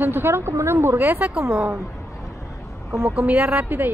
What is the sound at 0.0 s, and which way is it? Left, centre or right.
A woman's voice, right.